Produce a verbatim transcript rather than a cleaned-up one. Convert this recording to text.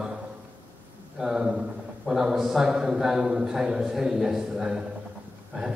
Um, when I was cycling down Taylor's Hill yesterday, I had